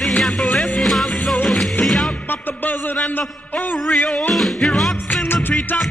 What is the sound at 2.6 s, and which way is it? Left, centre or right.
Music, left.